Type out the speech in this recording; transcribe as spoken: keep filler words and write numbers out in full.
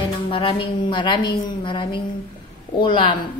Ng maraming, maraming, maraming ulam.